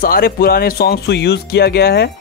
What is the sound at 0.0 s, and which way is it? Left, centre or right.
Speech, left.